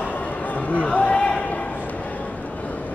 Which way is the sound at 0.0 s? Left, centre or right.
Left.